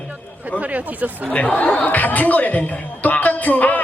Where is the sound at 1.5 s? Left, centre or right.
Left.